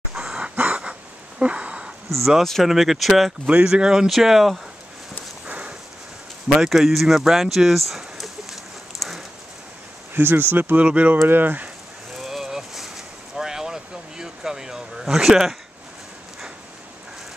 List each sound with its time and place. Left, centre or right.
0.1 s a sound: centre
0.4 s a sound: right
2.0 s speech: centre
3.4 s speech: right; by 4.6 s centre
5.5 s clip-clop: right
6.6 s speech: centre
10.1 s speech: right
10.8 s speech: right
11.2 s speech: right
12.2 s vehicle: centre